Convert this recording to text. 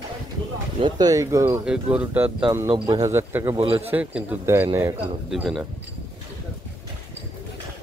তো এই গরুটার দাম 90,000 টাকা বলেছে, কিন্তু দেয় নাই, এখনো দিবে না।